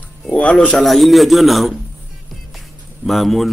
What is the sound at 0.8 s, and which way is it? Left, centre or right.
Speech, centre.